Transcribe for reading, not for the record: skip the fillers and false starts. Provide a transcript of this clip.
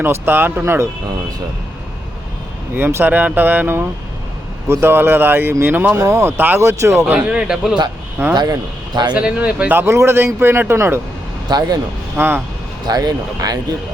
నేను వస్తా అంటున్నాడు. సార్. ఏం సరే అంటావా నువ్వు? గుద్దవాళ్ళుగా తాగి మినిమము తాగొచ్చు ఒక డబ్బులు. ఆ? తాగాను. పైసలు ఎన్ని ఉన్నాయి? పైసలు? డబ్బులు కూడా తెంగిపోయినట్టున్నాడు. తాగాను. ఆ. తాగాను ఆయనకి.